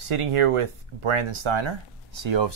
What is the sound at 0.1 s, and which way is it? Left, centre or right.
Speech, right.